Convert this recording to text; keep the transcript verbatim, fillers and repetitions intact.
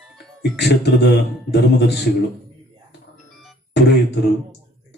ಈ ಕ್ಷೇತ್ರದ ಧರ್ಮದರ್ಶಿಗಳು, ಪುರೋಹಿತರು.